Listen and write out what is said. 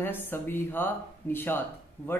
है सबीहा निशात।